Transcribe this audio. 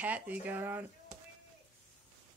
Hat that you got on.